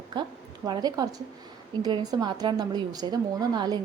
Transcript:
വളരെ കുറച്ച് ഇൻഗ്രീഡിയൻസ് മാത്രമാണ് നമ്മൾ യൂസ് ചെയ്തത്. 3-4.